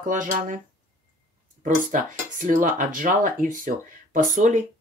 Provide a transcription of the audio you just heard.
Баклажаны. Просто слила, отжала и все. По соли.